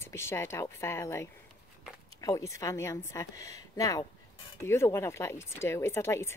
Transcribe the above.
to be shared out fairly? I want you to find the answer. Now, the other one I'd like you to do is I'd like you to